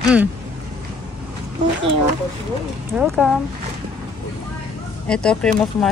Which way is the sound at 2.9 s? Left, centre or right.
Centre.